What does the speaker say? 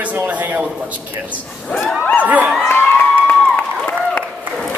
I want to hang out with a bunch of kids. So here it is.